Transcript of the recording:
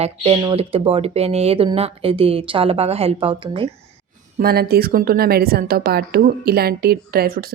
Back pain లేకపోతే body pain ఏది ఉన్నా ఇది చాలా బాగా హెల్ప్ అవుతుంది. మనం తీసుకుంటున్న మెడిసిన్తో పాటు ఇలాంటి డ్రై ఫ్రూట్స్.